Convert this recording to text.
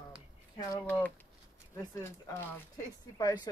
Cantaloupe. This is Tasty Bite.